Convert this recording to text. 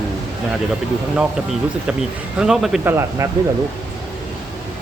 นะฮะเดี๋ยวเราไปดูข้างนอกจะมีรู้สึกจะมีข้างนอกมันเป็นตลาดนัดด้วยเหรอลูก